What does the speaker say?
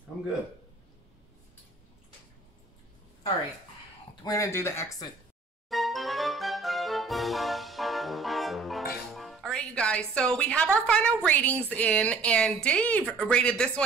I'm good. All right, we're going to do the exit. All right, you guys, so we have our final ratings in, and Dave rated this one.